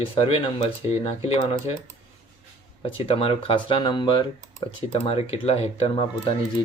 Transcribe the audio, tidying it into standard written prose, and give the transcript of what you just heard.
Survey number છે એ નાખી લેવાનો છે. પછી તમારો ખાસરા નંબર, પછી તમારે કેટલા હેક્ટરમાં પોતાની જે